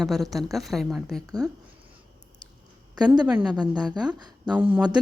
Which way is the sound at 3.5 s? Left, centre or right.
Centre.